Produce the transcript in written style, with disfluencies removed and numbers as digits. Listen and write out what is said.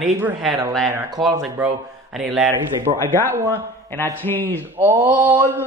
Neighbor had a ladder. I called, I was like, bro, I need a ladder. He's like, bro, I got one. And I changed all the